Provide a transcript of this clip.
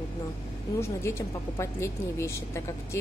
Нужно детям покупать летние вещи, так как те